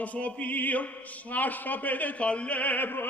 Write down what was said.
Empire s'échapper de ta lèvre.